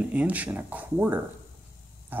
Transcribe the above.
Inch and a quarter.